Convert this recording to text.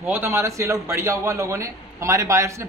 बहुत हमारा sell out बढ़िया हुआ, लोगों ने, हमारे बायर्स ने।